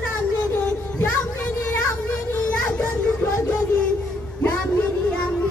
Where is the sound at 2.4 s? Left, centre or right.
Centre.